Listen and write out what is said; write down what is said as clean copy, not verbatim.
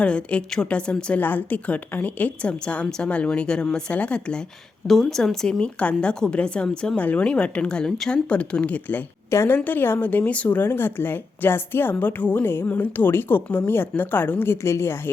हळद, एक छोटा चमचा लाल तिखट आणि 1 चमचा आमचा मालवणी गरम मसाला घातलाय. 2 चमचे मी कांदा खोबऱ्याचं आमचं मालवणी वाटण घालून छान परतून घेतलंय. त्यानंतर यामध्ये मी सुरण घातलाय. जास्ती आंबट होऊ नये म्हणून थोडी कोकमं मी यातनं काढून घेतलेली आहे.